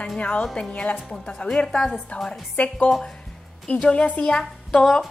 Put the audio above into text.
Dañado, tenía las puntas abiertas, estaba reseco y yo le hacía todo.